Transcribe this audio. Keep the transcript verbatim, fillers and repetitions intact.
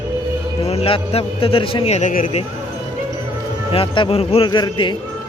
म्हणलं आत्ता फक्त दर्शन घ्यायला गर्दी आहे. आत्ता भरपूर गर्दी आहे.